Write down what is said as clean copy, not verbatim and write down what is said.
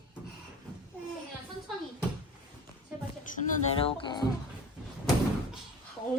그냥 천천히. 제발 제발. 준우 내려오게.